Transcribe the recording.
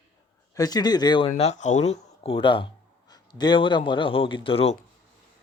HD Revanna ಅವರು ಕೂಡ ದೇವರ ಮೊರೆ ಹೋಗಿದ್ದರು.